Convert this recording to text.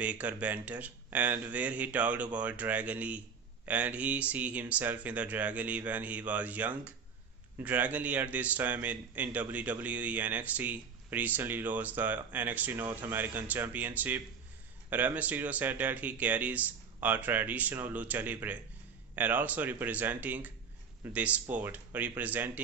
Baker Banter, and where he talked about Dragon Lee, and he see himself in the Dragon Lee when he was young. Dragon Lee at this time in WWE NXT recently lost the NXT North American Championship. Rey Mysterio said that he carries a tradition of Lucha Libre and also representing this sport, representing.